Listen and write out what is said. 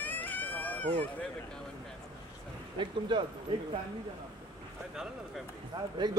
हो, एक तुमच्या एक फॅमिली. एक.